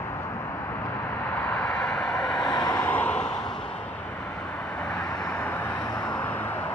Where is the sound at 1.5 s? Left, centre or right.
Centre.